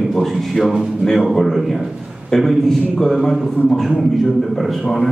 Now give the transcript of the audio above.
Imposición neocolonial. El 25 de mayo fuimos 1 millón de personas.